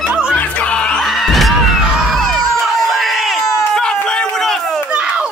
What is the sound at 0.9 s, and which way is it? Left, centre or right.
Crowd, centre.